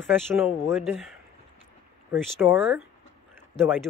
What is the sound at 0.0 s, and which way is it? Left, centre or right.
Speech, centre.